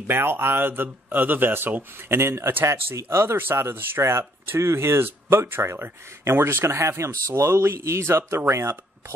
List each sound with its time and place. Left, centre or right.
0.0 s speech: right